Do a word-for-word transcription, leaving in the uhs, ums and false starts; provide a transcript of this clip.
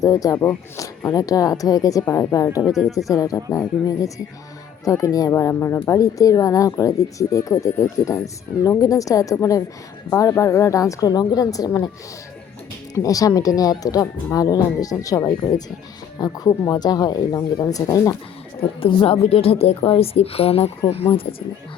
তো যাবো, অনেকটা রাত হয়ে গেছে, প্রায় বারোটা বেজে গেছে, ছেলেটা প্রায় ঘুমিয়ে গেছে। তো ওকে নিয়ে আবার আমরা বাড়িতে রওনা করে দিচ্ছি। দেখো দেখো কি ডান্স, লুঙ্গি ডান্সটা এত মানে বারবার ওরা ডান্স করে, লুঙ্গি ডান্সের মানে নেশা মেটে নিয়ে এতটা ভালো লুঙ্গি ডান্স সবাই করেছে, আর খুব মজা হয় এই লুঙ্গি ডান্সে, তাই না? তো তোমরাও ভিডিওটা দেখো আর স্কিপ করো না, খুব মজা ছিল।